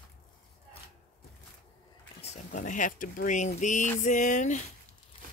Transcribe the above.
So I'm going to have to bring these in.